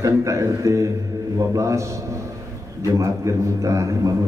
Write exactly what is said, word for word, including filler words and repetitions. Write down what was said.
K R T dua belas Jemaat Germita Immanuel.